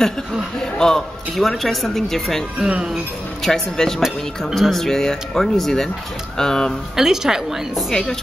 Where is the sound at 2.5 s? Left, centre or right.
Centre.